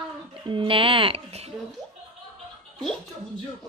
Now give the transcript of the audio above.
Neck. 여기?